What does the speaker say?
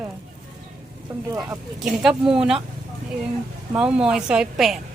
เพิ่งดูเอากินกับหมูเนาะ เมาส์มอยซอย 8